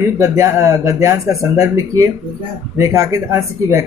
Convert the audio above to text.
गद्यांश का संदर्भ लिखिए। रेखांकित अंश की व्याख्या।